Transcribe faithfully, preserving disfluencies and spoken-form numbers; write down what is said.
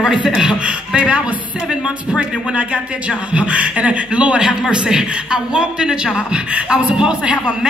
Right there. Baby, I was seven months pregnant when I got that job. And uh, Lord have mercy. I walked in the job. I was supposed to have a